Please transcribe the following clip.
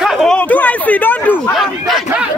2IC don't do.